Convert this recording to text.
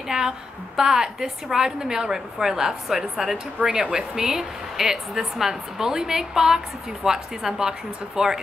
Now, but this arrived in the mail right before I left, so I decided to bring it with me. It's this month's Bully Make box. If you've watched these unboxings before,